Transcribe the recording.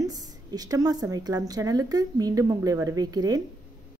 இஷ்டமாக சமைக்கலாம் சேனலுக்கு மீண்டும் உங்களை வரவேற்கிறேன்.